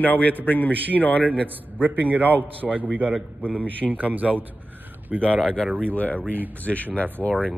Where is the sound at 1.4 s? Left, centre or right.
Right.